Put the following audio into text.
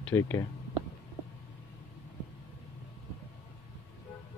ठीक है।